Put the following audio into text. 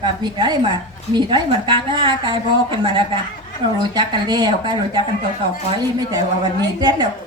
กับมีไรมามีไรเหมือนกันนะกายบอกกันมาแล้วกันเรารู้จักกันแล้วก็รู้จักกันต่อๆไปไม่แต่ว่าวันนี้เสร็จแล้ว